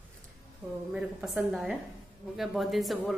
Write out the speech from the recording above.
तो मेरे को पसंद आया। हो गया, बहुत दिन से बोल।